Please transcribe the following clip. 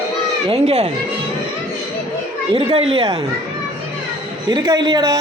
எங்க இருக்கா இல்லையா? இருக்கா இல்லையாடா?